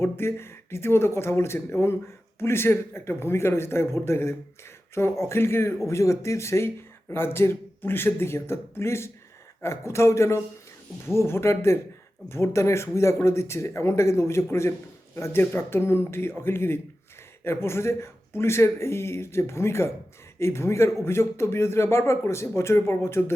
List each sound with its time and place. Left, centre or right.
0.0 s speech: left
5.9 s speech: left